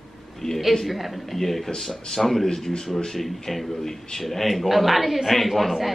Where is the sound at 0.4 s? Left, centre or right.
Left.